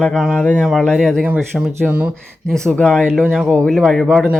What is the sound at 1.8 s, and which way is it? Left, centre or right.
Speech, centre.